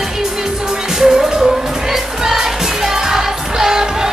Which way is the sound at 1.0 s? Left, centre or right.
Centre.